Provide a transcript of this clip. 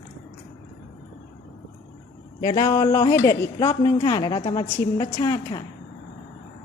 เดี๋ยวเรารอให้เดือดอีกรอบนึงค่ะ เดี๋ยวเราจะมาชิมรสชาติค่ะ